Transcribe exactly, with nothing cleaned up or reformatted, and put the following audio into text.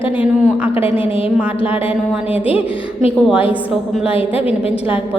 నేను అక్కడ నేను ఏం మాట్లాడాను అనేది మీకు వాయిస్ రూపంలో అయితే వినిపించలేకపో.